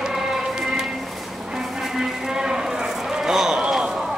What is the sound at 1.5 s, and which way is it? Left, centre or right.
Clip-clop, centre.